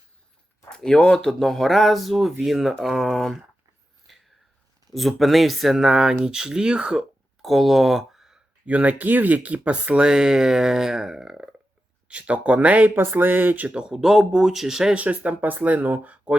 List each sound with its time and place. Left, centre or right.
0.9 s speech: left; by 3.1 s centre
3.1 s speech: centre
4.9 s speech: centre
5.7 s speech: centre
7.4 s speech: centre
8.6 s speech: right; by 11.4 s centre
12.0 s speech: right
13.0 s speech: right
13.9 s speech: centre
14.9 s speech: right